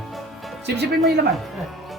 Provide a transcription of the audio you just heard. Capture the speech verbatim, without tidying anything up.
Sipsipin mo yung laman.